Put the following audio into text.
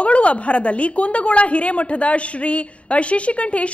ಹೊಗಳುವ ಭರದಲ್ಲಿ ಕುಂದಗೋಳ ಹಿರೇಮಠದ ಶ್ರೀ ಶಶಿಕಂಠೇಶ್ವರ.